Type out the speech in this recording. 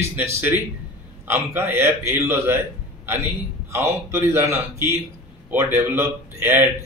Is necessary. आमकां app येयल्लो जाय आनी हांव तरी जाणा की हो डेवलपड एट.